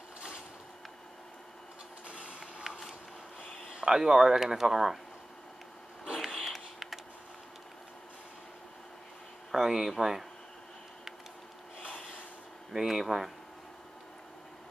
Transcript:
Why you walk right back in the fucking room? Probably he ain't playing. Maybe he ain't playing.